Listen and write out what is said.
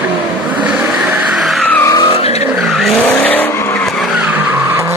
(no speech)